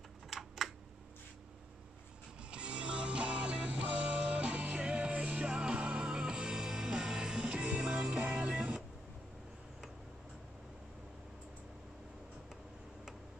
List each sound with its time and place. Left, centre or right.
0.3 s typing: centre
2.5 s music: right
8.2 s music: right